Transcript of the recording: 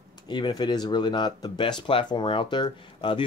Even if it is really not the best platformer out there.